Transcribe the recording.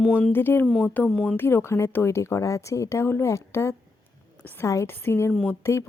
মন্দিরের মতো মন্দির ওখানে তৈরি করা আছে। এটা হলো একটা সাইট সিনের মধ্যেই।